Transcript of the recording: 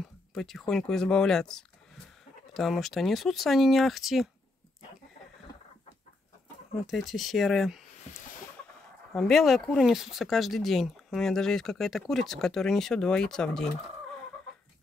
Потихоньку избавляться. Потому что несутся они не ахти. Вот эти серые. А белые куры несутся каждый день. У меня даже есть какая-то курица, которая несет 2 яйца в день.